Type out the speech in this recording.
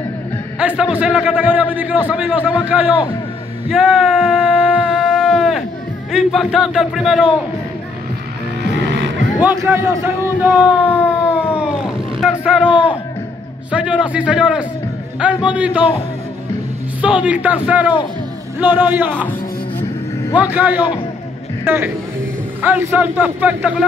Estamos en la categoría Minicross, amigos de Huancayo. ¡Yeah! Impactante el primero. Huancayo segundo. Tercero. Señoras y señores, el monito. Sonic tercero. Loroya. Huancayo. El salto espectacular.